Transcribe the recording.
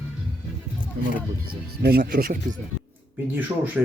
Я на роботі зараз. Що? Трошки пізніше. Підійшовши.